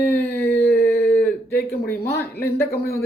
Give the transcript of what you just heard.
ஜெயிக்க முடியுமா, இல்லை இந்த கம்பெனி வந்து?